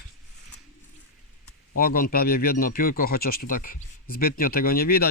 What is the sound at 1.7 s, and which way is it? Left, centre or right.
Speech, left.